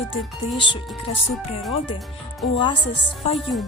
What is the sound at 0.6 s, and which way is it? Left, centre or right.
Music, centre.